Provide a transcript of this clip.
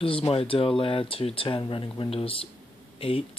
This is my Dell Latitude 10 running Windows 8.